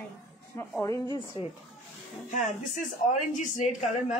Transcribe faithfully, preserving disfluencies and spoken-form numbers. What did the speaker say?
Orangish red. হ্যাঁ, this is orangish red color, ma'am.